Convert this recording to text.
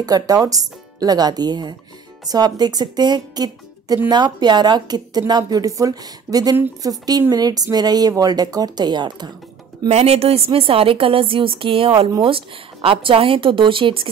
Cutouts लगा दिए हैं। सो आप देख सकते हैं कितना प्यारा, कितना beautiful with in 15 minutes मेरा ये वॉल डेकोर तैयार था। मैंने तो इसमें सारे कलर्स यूज़ किए हैं ऑलमोस्ट। आप चाहें तो दो शेड्स के।